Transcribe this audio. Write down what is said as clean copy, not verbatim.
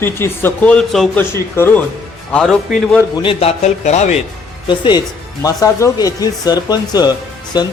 ची सखोल चौकशी करून आरोपींवर गुन्हे दाखल करावेत. तसेच मसाजोग येथील सरपंच.